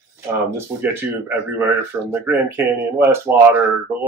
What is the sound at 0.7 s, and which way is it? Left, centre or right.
Speech, centre.